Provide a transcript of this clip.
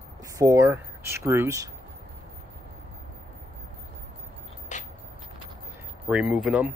Four screws. Removing them.